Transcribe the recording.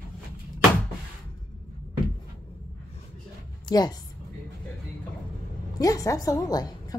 Yes. Okay, come on. Yes, absolutely. Come.